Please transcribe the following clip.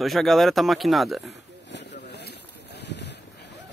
Hoje a galera tá maquinada.